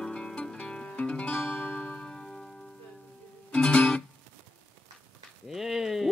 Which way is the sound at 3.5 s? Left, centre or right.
Left.